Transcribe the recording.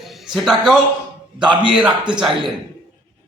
সেটাকেও দাবিয়ে রাখতে চাইলেন।